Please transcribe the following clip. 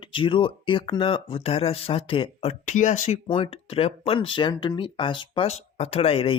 01ના વધારા સાથે 88.53 સેન્ટની આસપાસ અથડાઈ રહી.